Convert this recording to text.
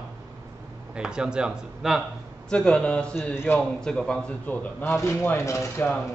哎，像这样子。那这个呢是用这个方式做的。那另外呢，像。